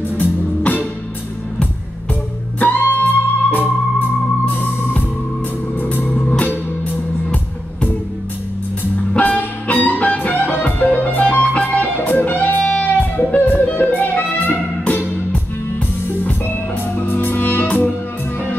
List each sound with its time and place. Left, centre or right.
0.2 s music: left
2.6 s music: left
9.2 s music: left
12.7 s music: left